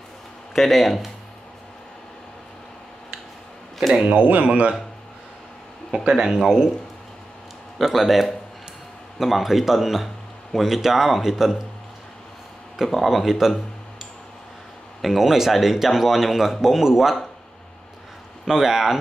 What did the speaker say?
Cái đèn ngủ nha mọi người, một cái đèn ngủ rất là đẹp, nó bằng thủy tinh nè, nguyên cái chó bằng thủy tinh, cái vỏ bằng thủy tinh. Đèn ngủ này xài điện 100V nha mọi người, 40W. Nó ra ánh.